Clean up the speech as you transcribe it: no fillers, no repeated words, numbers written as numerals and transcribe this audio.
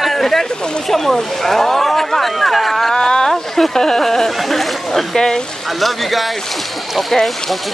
Alberto con mucho amor. Oh my God. Okay. I love you guys. Okay.